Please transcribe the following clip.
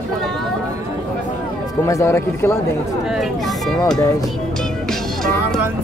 Ficou mais da hora aqui do que lá dentro. É. Sem maldade.